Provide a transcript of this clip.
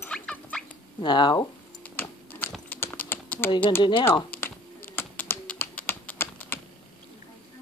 No. What are you going to do now?